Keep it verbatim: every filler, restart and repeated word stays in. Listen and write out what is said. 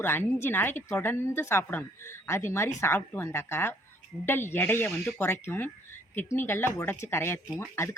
ஒரு அஞ்சு நாளைக்கு தொடர்ந்து சாப்பிடணும். அது மாதிரி சாப்பிட்டு வந்தாக்கா உடல் எடையை வந்து குறைக்கும், கிட்னிகளில் உடச்சி கரையேற்றும். அதுக்கு.